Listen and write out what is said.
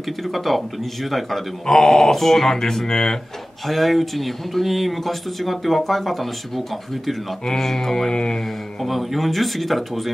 受けてる方は本当20代からでも。ああ、そうなんですね。早いうちに本当に昔と違って若い方の脂肪肝増えてるなっていう実感があります。40過ぎたら当然。